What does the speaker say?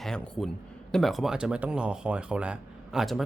ท้ของคุณนั่นหมายความว่าอาจจะไม่ต้องรอคอยเขาแล้ว อาจจะไม่